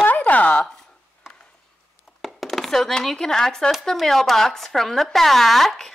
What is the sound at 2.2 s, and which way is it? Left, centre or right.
Chopping, centre.